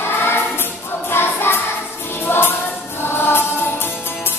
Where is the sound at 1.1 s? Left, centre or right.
Left.